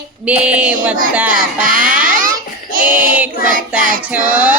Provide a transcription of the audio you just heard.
2 વત્તા 5, 1 વત્તા 6.